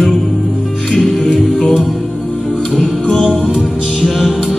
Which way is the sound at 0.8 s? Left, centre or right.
Centre.